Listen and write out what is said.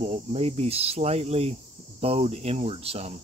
May be slightly bowed inward some.